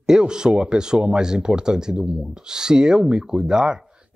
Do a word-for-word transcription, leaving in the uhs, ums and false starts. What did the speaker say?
Eu sou a pessoa mais importante do mundo. Se eu me cuidar,